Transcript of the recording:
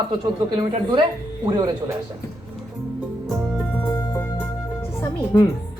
মাত্র 14 কিলোমিটার দূরে উড়ে উড়ে চলে আসে। সামি।